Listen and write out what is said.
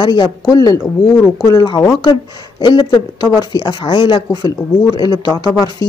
دارية بكل الأمور وكل العواقب اللي بتعتبر في أفعالك وفي الأمور اللي بتعتبر في.